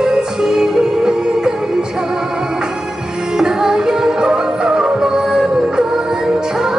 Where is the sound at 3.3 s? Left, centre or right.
Right.